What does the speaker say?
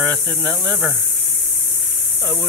Interested in that liver. I would.